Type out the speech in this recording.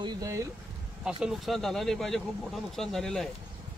जाईल असं नुकसान झालं नाही पाहिजे. खूप मोठं नुकसान झालेलं आहे.